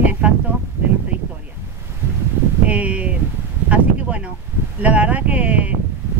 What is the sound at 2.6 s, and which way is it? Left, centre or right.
Speech, centre.